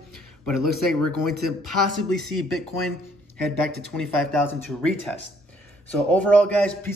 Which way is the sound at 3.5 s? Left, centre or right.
Centre.